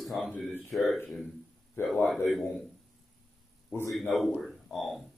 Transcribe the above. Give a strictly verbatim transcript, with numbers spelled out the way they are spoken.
Come to this church and felt like they won't was ignored. Um,